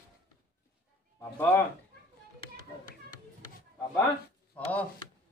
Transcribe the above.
बाबा बाबा। हाँ।